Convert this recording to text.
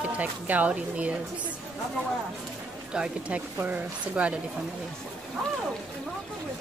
Architect Gaudi lives. The architect for Sagrada de Familia.